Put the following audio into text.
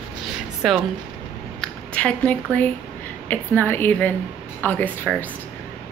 So technically, it's not even August 1st.